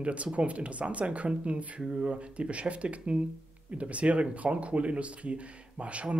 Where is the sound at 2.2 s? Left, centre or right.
Right.